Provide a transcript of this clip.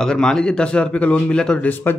अगर मान लीजिए 10,000 रुपये का लोन मिला तो डिस्बर्स।